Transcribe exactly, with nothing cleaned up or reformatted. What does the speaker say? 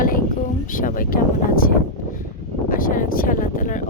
আলাইকুম, সবাই কেমন আছেন? আশা রাখছি আল্লাহ তাআলার।